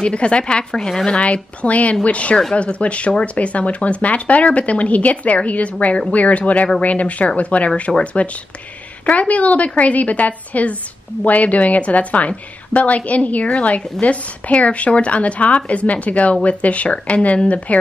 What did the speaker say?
Because I pack for him and I plan which shirt goes with which shorts based on which ones match better. But then when he gets there, he just wears whatever random shirt with whatever shorts, which drives me a little bit crazy, but that's his way of doing it, so that's fine. But like in here, like this pair of shorts on the top is meant to go with this shirt, and then the pair